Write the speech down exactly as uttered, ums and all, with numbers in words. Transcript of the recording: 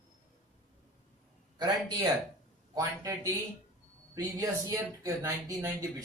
Current year quantity previous year nineteen ninety.